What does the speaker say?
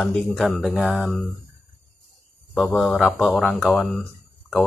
Bandingkan dengan beberapa orang kawan-kawan.